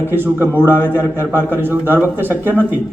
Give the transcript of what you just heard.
લખીશું કે મૂડ આવે ત્યારે ફેરફાર કરીશું, દર વખતે શક્ય નથી.